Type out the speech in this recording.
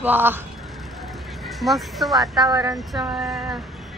વાહ, મસ્ત વાતાવરણ છે.